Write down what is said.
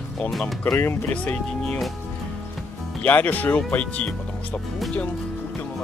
Он нам Крым присоединил. Я решил пойти, потому что Путин у